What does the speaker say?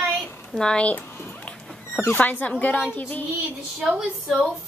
Night. Hope you find something good on TV. Gee, the show is so